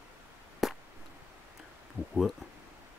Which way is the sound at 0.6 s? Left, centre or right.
Centre.